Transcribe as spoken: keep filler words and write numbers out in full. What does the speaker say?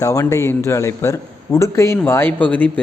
தவண்டை என்று அழைப்பர். உடுக்கையின் வாய்ப்பகுதி.